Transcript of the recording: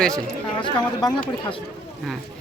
হয়েছে? আজকে আমাদের বাংলা পরীক্ষা আছে। হ্যাঁ।